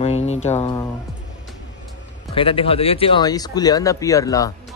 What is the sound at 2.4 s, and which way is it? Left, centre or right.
Speech, left.